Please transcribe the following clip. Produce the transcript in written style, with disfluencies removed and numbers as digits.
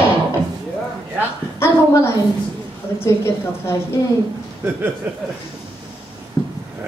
Ja. En voor Marlijn, dat ik twee KitKat krijg. Yay.